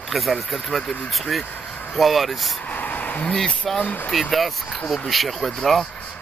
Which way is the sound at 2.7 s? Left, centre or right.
Left.